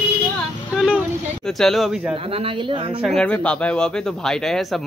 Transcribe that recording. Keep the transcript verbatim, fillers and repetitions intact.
चलो तो चलो अभी जाते हैं अनुष्ठान घर में, पापा है वहाँ पे, तो भाई है सब।